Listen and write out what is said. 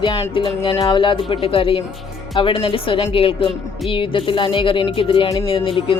മധ്യാഹ്നത്തിലും ഞാൻ ആവലാതിപ്പെട്ട് കരയും. അവിടുന്ന് എൻ്റെ സ്വരം കേൾക്കും. ഈ യുദ്ധത്തിൽ അനേകർ എനിക്കെതിരെ അണിനിരന്നിരിക്കുന്നു.